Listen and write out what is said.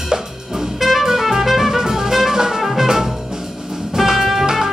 (no speech)